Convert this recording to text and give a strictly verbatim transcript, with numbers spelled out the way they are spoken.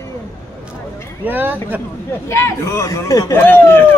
Yes. जो दोनों का।